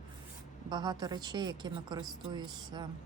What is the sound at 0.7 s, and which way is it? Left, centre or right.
A woman's voice, centre.